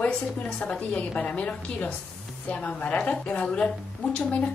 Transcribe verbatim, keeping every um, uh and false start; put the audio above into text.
Puede ser que una zapatilla que para menos kilos sea más barata, le va a durar mucho menos.